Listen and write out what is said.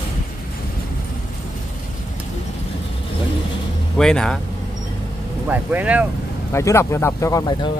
Quên hả? Không phải quên đâu. Vậy chú đọc cho con bài thơ.